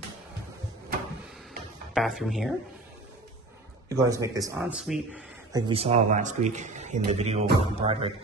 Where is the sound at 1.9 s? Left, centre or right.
Centre.